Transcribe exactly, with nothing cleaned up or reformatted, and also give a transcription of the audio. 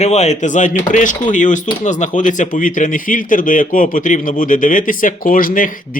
Відкриваєте задню кришку, і ось тут у нас знаходиться повітряний фільтр, до якого потрібно буде дивитися кожних